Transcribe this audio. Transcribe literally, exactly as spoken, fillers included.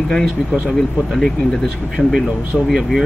Guys, because I will put a link in the description below. So we have here.